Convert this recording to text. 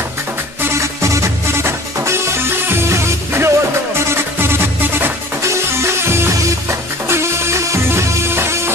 يا ولد.